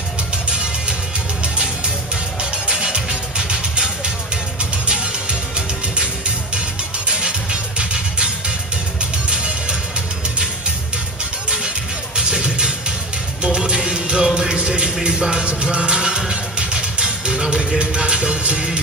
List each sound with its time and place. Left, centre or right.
2.6 s music: right
7.1 s music: right
12.2 s music: centre